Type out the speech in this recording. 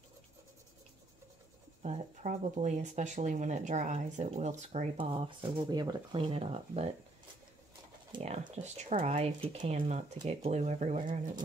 But probably, especially when it dries, it will scrape off, so we'll be able to clean it up. But yeah, just try if you can not to get glue everywhere. I don't